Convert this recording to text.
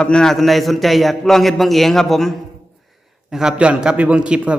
ครับนานาท่านใดสนใจอยากลองเฮ็ดเบิ่งเองครับผม นะครับย้อนกลับไปเบิ่งคลิปครับ